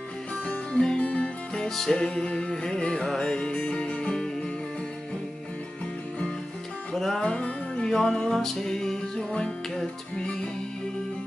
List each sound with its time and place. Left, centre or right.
0.7 s music: centre
1.5 s music: centre
7.0 s music: centre
7.2 s music: left